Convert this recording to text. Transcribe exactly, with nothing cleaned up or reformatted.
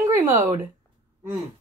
Angry mode. Mm.